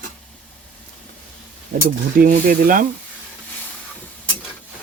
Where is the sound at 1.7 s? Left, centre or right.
Right.